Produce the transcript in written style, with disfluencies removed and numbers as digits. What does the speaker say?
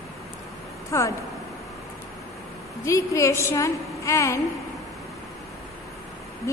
Third, recreation and.